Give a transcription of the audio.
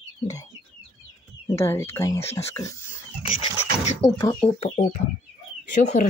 Да. Давит, конечно, скажу. Опа, опа, опа. Все хорошо.